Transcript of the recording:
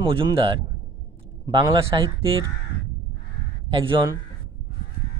মজুমদার বাংলা সাহিত্যের একজন।